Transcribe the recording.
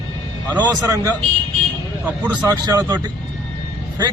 అనవసరంగా తప్పుడు సాక్ష్యాలతోటి ఫేక్.